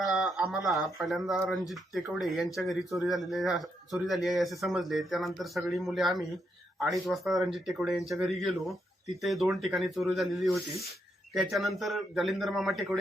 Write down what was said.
आम्हाला पहिल्यांदा रणजित टेकवडे यांच्या घरी चोरी झाली आहे असे समजले. त्यानंतर सगळी मुले आम्ही 2:30 वाजता रणजित टेकवडे यांच्या घरी गेलो. तिथे दोन ठिकाणी चोरी झालेली होती. त्याच्यानंतर जालिंदर मामा टेकवडे.